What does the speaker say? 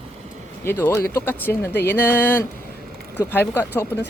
얘도 이게 똑같이 했는데 얘는 그 발부가 저것보다는.